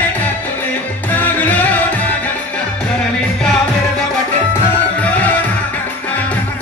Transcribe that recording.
కత్తులే నాగులో Naganna ధరణింతా విరగబట్టే నాగులో Naganna.